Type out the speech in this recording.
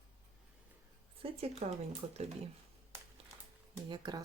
Все цікавенько тобі. Якраз.